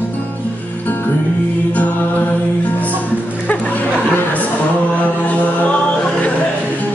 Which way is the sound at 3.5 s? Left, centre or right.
Left.